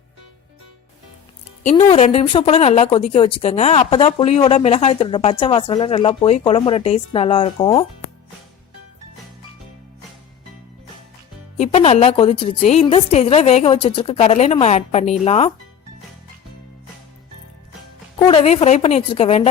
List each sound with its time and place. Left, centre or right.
1.6 s a woman's voice: centre
11.5 s a woman's voice: centre
18.2 s a woman's voice: centre